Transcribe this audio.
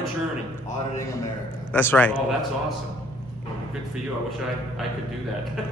Journey. Auditing America. That's right. Oh, that's awesome. Well, good for you. I wish I could do that.